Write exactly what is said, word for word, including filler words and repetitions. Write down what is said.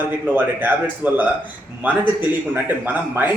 మార్కెట్లో వాడే ట్యాబ్లెట్స్ వల్ల మనకి తెలియకుండా, అంటే మన మైండ్.